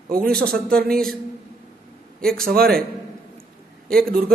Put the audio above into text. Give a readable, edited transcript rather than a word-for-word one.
1917ની એક સવારે એક દુર્ઘટના.